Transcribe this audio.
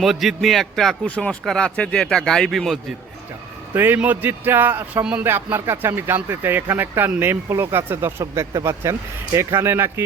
মসজিদ নিয়ে একটা কুসংস্কার আছে যে এটা গায়েবী মসজিদ। তো এই মসজিদটা সম্বন্ধে আপনার কাছে আমি জানতে চাই। এখানে একটা নেম প্লক আছে, দর্শক দেখতে পাচ্ছেন, এখানে নাকি।